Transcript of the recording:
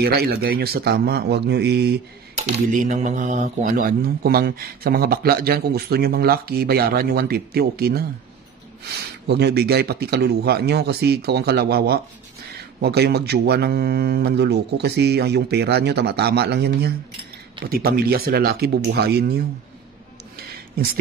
Pera ilagay nyo sa tama. Huwag nyo ibili ng mga kung ano-ano. Sa mga bakla dyan, kung gusto nyo mang lucky, bayaran nyo 150, okay na. Huwag nyo ibigay pati kaluluwa nyo kasi ikaw ang kalawawa. Huwag kayong magjowa ng manluloko kasi ang yung pera nyo, tama-tama lang yan yan. Pati pamilya sa lalaki, bubuhayin nyo. Instead,